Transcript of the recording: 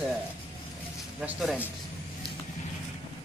Restaurant.